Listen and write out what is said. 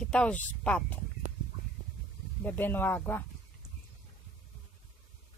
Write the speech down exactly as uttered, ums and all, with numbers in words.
Aqui tá os patos bebendo água.